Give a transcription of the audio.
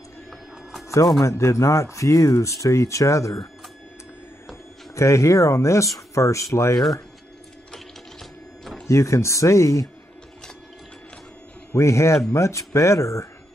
Filament did not fuse to each other. Okay, here on this first layer, you can see we had much better